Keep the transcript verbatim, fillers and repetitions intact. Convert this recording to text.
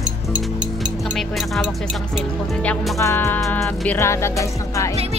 Kamay ko yung nakahawak sa isang cellphone. Hindi ako makabirada guys ng kain.